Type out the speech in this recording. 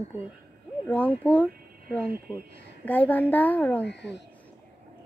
Rangpur, Rangpur, Gaibandha, Rangpur.